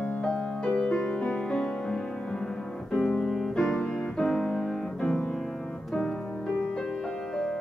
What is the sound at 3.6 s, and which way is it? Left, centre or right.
Piano, centre.